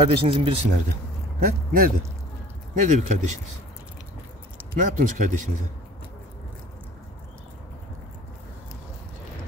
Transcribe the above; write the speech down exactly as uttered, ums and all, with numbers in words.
Kardeşinizin birisi nerede? He? Nerede? Nerede bir kardeşiniz? Ne yaptınız kardeşinize?